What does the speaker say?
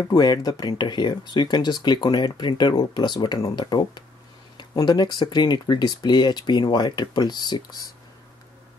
To add the printer here, so you can just click on add printer or plus button on the top. On the next screen it will display HP Envy 666.